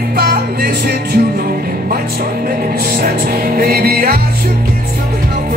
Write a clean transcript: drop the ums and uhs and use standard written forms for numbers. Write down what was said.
If I listen too long, it might start making sense. Maybe I should get some help.